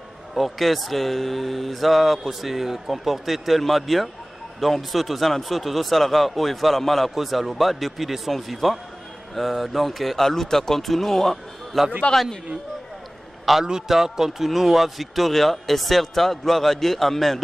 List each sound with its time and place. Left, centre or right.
0.3 s speech: centre
12.1 s a man's voice: left
13.5 s speech: centre